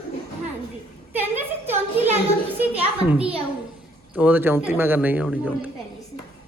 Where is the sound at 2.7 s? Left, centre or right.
Centre.